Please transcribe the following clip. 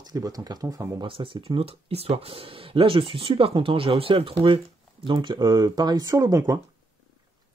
Les boîtes en carton, enfin bon bref, ça c'est une autre histoire. Là je suis super content, j'ai réussi à le trouver, donc pareil sur le Bon Coin.